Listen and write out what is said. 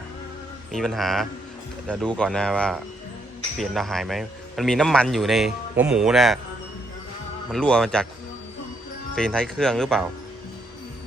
มีปัญหาเดี๋ยวดูก่อนนะว่า เปลี่ยนแล้วหายไหม มันมีน้ำมันอยู่ในหัวหมูนะ มันรั่วมาจาก ซีลท้ายเครื่องหรือเปล่า